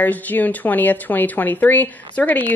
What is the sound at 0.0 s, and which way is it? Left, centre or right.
Speech, left.